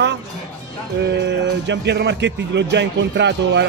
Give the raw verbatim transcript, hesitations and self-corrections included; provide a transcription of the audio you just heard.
Eh, Gianpietro Marchetti l'ho già incontrato.